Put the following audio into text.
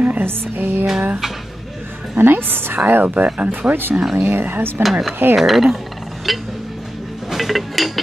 There is a nice tile, but unfortunately it has been repaired.